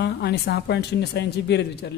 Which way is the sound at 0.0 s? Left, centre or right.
Left.